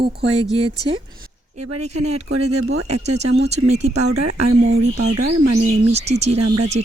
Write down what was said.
Cook হয়ে গিয়েছে। এবার এখানে অ্যাড করে দেব 1 চা চামচ মেথি পাউডার আর মৌরি পাউডার, মানে মিষ্টি জিরা আমরা।